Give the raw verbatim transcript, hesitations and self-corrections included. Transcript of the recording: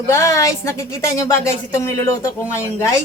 Guys, nakikita nyo ba guys itong niluluto ko ngayon guys?